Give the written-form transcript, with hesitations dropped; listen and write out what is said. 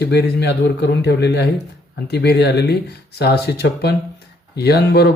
बेरीज मी अगोदर करून ठेवलेली आहे आणि ती बेरीज आलेली 656. यन बरोबर.